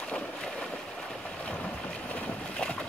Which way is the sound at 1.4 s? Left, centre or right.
Centre.